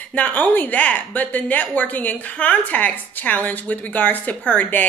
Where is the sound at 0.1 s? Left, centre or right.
Left.